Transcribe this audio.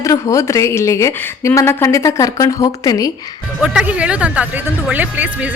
ಹೋದರೆ ಇಲ್ಲಿಗೆ ನಿಮ್ಮನ್ನು ಖಂಡಿತ ಕರ್ಕೊಂಡು ಹೋಗ್ತೀನಿ. ಒಟ್ಟಾಗಿ ಹೇಳೋದಂತಾದ್ರೆ ಇದೊಂದು ಒಳ್ಳೆ ಪ್ಲೇಸ್.